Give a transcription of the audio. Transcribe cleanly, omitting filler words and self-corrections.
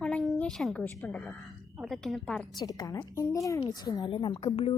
ഉണങ്ങിയ ശംഖുപുഷ്പമുണ്ടല്ലോ, അതൊക്കെ ഒന്ന് പറിച്ചെടുക്കുകയാണ്. എന്തിനാണെന്ന് വെച്ച് കഴിഞ്ഞാൽ നമുക്ക് ബ്ലൂ.